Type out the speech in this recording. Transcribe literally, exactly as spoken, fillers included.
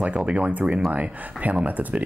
Like I'll be going through in my panel methods video.